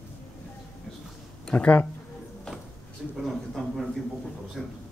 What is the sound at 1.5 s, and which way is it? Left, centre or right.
Speech, left.